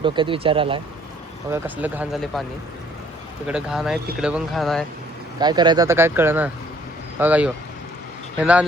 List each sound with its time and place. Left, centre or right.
0.0 s speech: centre
3.4 s speech: centre
5.4 s speech: centre